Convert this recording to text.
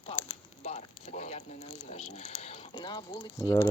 Паб, бар, це кав'ярною не назвеш. На вулиці Зараз.